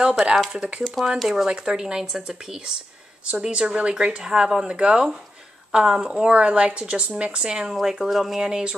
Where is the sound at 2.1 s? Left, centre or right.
Right; by 8.5 s centre.